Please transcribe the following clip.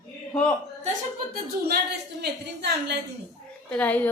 हो, तसं पण तो जुना ड्रेस तू मैत्रीणचा आणलाय तिने. तर काही.